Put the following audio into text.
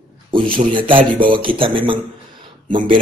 Unsurnya tadi bahwa kita memang membela.